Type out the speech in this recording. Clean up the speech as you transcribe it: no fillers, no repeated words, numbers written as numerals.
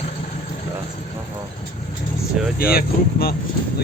Да. Ага. Все, І є крупна, ну.